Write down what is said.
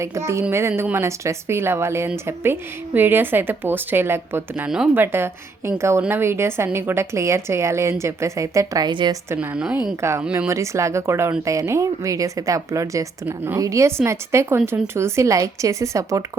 ఇంకా దీని మీద ఎందుకు మనం స్ట్రెస్ ఫీల్ అవ్వాలి అని చెప్పి వీడియోస్ అయితే పోస్ట్ చేయలేకపోతున్నాను. బట్ ఇంకా ఉన్న వీడియోస్ అన్నీ కూడా క్లియర్ చేయాలి అని చెప్పేసి అయితే ట్రై చేస్తున్నాను. ఇంకా మెమరీస్ లాగా కూడా ఉంటాయని వీడియోస్ అయితే అప్లోడ్ చేస్తున్నాను. వీడియోస్ నచ్చితే కొంచెం చూసి లైక్ చేసి సపోర్ట్.